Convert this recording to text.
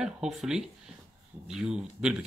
Hopefully you will be.